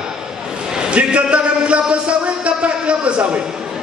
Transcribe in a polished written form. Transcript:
Kita tanam kelapa sawit, dapat kelapa sawit.